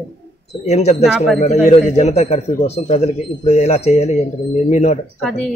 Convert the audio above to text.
ఏం చెప్పదలుచుకున్నారు మేడం ఈ రోజు జనతా కర్ఫ్యూ కోసం ప్రజలకి ఇప్పుడు ఎలా చేయాలి ఏంటి మీ నోట? అది.